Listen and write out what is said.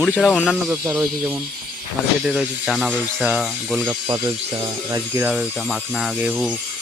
মুড়ি ছাড়াও অন্যান্য ব্যবসা রয়েছে, যেমন মার্কেটে রয়েছে চানা ব্যবসা, গোলগাপ্পা ব্যবসা, রাজগিরা ব্যবসা, মাখনা, গেহু।